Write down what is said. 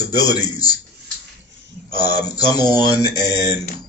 Abilities come on and